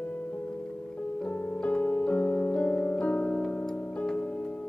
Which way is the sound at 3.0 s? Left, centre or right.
Left.